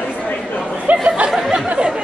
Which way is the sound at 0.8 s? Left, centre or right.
Right.